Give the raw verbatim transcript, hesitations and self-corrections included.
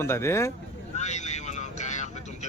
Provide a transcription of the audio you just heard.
म्हणताय ते. नाही नाही म्हणा, काय आपले तुमच्या.